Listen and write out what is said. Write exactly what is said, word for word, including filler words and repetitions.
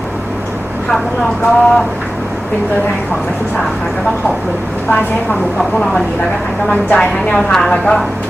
ค่ะพวกเราก็ เป็นตัวแทนของนักศึกษาค่ะก็ต้องขอบคุณพี่ป้าที่ให้ความรู้กับพวกเราวันนี้แล้วก็ทั้งกำลังใจทั้งแนวทางแล้วก็